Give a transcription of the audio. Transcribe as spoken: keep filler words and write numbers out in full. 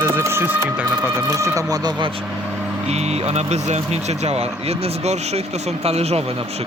Ze wszystkim tak naprawdę. Możecie tam ładować i ona bez zamknięcia działa. Jedne z gorszych to są talerzowe na przykład.